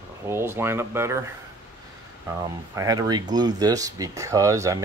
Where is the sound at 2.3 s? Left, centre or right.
Centre.